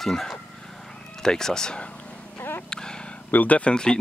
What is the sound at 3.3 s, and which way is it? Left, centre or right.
Speech, left.